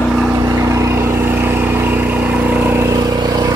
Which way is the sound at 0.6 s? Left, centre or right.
Right.